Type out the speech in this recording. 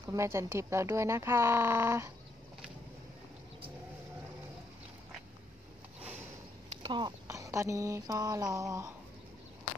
คุณแม่จันทิพย์เราด้วยนะคะ ก็ตอนนี้ก็รอ